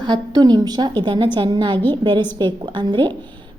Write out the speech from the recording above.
10 ನಿಮಿಷ ಇದನ್ನು ಚೆನ್ನಾಗಿ ಬೆರೆಸಬೇಕು. ಅಂದರೆ.